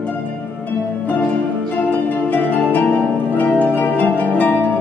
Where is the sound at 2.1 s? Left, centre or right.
Left.